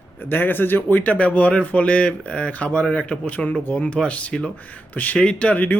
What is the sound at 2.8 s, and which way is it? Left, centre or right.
Speech, centre.